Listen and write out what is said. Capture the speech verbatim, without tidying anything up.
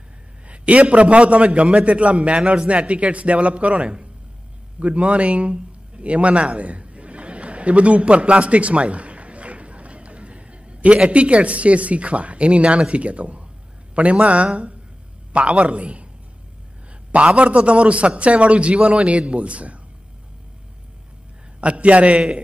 એ પ્રભાવ તમે ગમે તેટલા મેનર્સ ને એટિકેટ્સ ડેવલપ કરો ને, ગુડ મોર્નિંગ, એમાં ના આવે. એ બધું ઉપર પ્લાસ્ટિક સ્માઇલ. એ એટિકેટ્સ છે એ શીખવા, એની ના નથી કહેતો હું, પણ એમાં પાવર નહીં. પાવર તો તમારું સચ્ચાઈવાળું જીવન હોય ને એ જ બોલશે. અત્યારે.